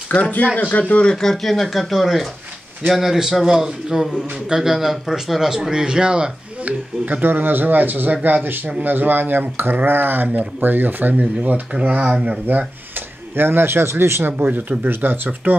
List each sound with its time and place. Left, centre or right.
0.1 s speech: left
1.0 s a man's voice: centre; by 6.3 s right
6.6 s speech: right
10.2 s speech: right
14.4 s speech: right